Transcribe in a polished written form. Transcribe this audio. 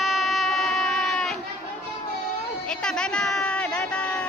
Eta, bye bye, bye bye.